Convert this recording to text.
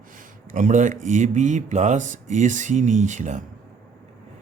আমরা AB plus AC নিয়েছিলাম।